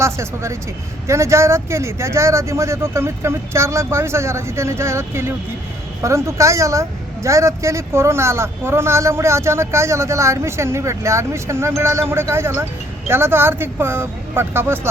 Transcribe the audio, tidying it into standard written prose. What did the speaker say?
Classes वगैरेची त्याने जाहिरात केली. त्या जाहिरातीमध्ये तो कमीत कमी 4,22,000ची त्याने जाहिरात केली होती. परंतु काय झालं, जाहिरात केली, कोरोना आला. कोरोना आल्यामुळे अचानक काय झालं, त्याला ॲडमिशन नाही भेटले. ॲडमिशन न मिळाल्यामुळे काय झालं, त्याला तो आर्थिक फटका बसला.